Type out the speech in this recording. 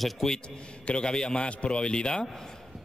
Squid creo que había más probabilidad.